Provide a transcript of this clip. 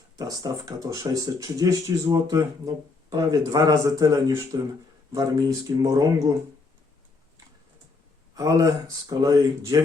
Ta stawka to 630 zł, no prawie dwa razy tyle niż w tym warmińskim Morągu, ale z kolei